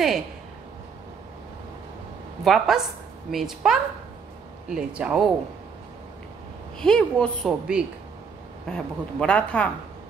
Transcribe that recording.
वापस मेज पर ले जाओ। He was so big, वह बहुत बड़ा था।